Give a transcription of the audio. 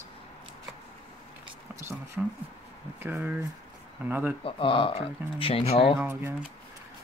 That was on the front. There we go. Another dragon. Chain Hole. Again.